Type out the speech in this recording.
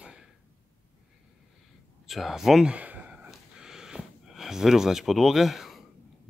Trzeba won wyrównać podłogę.